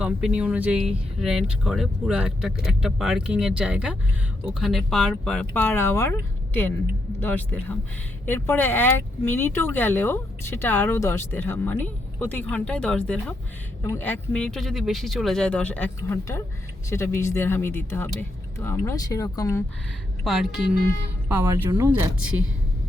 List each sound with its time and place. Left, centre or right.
0.0 s speech: centre
20.2 s speech: centre
21.4 s speech: centre